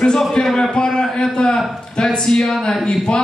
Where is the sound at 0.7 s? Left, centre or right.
Left.